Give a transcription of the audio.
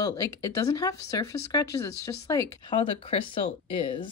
Like, it doesn't have surface scratches. It's just like how the crystal is.